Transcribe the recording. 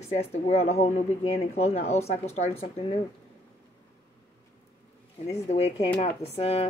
Success, the world, a whole new beginning, closing out old cycle, starting something new. And this is the way it came out. The sun,